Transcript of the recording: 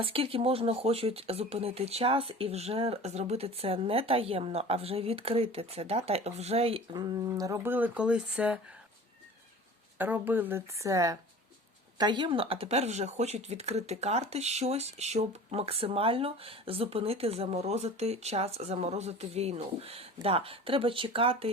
Наскільки можна, хочуть зупинити час і вже зробити це не таємно, а вже відкрити це. Да? Та вже робили колись це, робили це таємно, а тепер вже хочуть відкрити карти щось, щоб максимально зупинити, заморозити час, заморозити війну. Да, треба чекати.